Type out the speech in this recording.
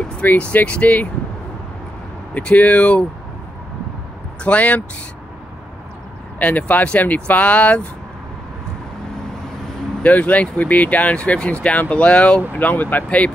360, the two clamps, and the 575. Those links will be down in the descriptions down below, along with my PayPal.